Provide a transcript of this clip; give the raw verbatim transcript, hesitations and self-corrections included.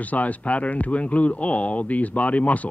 Exercise pattern to include all these body muscles.